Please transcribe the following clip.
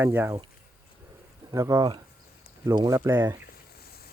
านยาว แล้วก็ หลงลับแล